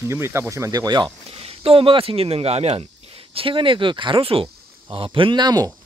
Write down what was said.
진딧물이 있다 보시면 되고요. 또 뭐가 생겼는가 하면 최근에 그 가로수, 벚나무.